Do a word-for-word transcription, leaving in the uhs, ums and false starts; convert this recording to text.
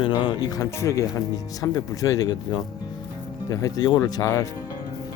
이거 한 추럭에 한 삼백 불 줘야 되거든요. 네, 하여튼 이거를 잘.